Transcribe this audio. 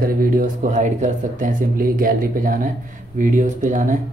Videos को hide कर सकते हैं। सिंपली गैलरी पे जाना है, वीडियोस पे जाना है।